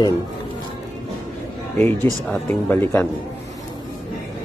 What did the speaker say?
Aegis ating balikan.